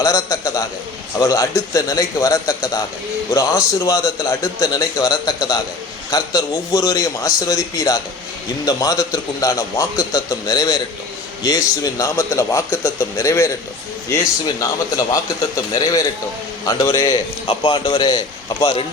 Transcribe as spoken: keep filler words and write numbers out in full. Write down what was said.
வளரத்தக்கதாக, அவர்கள் அடுத்த நிலைக்கு வரத்தக்கதாக, ஒரு ஆசீர்வாதத்தில் அடுத்த நிலைக்கு வரத்தக்கதாக கர்த்தர் ஒவ்வொருவரையும் ஆசீர்வதிப்பீராக. இந்த மாதத்திற்குண்டான வாக்குத்தத்தம் நிறைவேறட்டும். இயேசுவின் நாமத்தில் வாக்குத்தத்தம் நிறைவேறட்டும். இயேசுவின் நாமத்தில் வாக்குத்தத்தம் நிறைவேறட்டும். ஆண்டவரே, அப்பா, ஆண்டவரே, அப்பா, ரெண்டு.